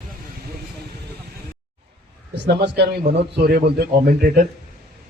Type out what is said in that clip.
नमस्कार, मी मनोज सोरे बोलतोय, कॉमेंटेटर.